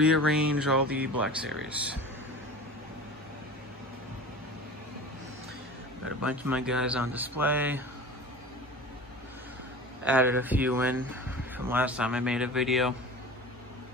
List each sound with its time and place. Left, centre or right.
0.0 s speech: centre
0.8 s speech: right
1.2 s speech: centre
6.0 s speech: centre
10.0 s speech: centre